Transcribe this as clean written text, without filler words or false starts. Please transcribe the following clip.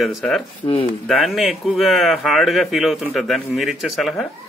కదా సార్, దాన్ని ఎక్కువగా హార్డ్ గా ఫీల్ అవుతుంటారు. దానికి మీరు ఇచ్చే సలహా?